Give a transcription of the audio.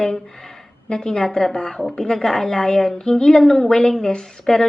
Na tinatrabaho, pinag-aalayan, hindi lang ng willingness, pero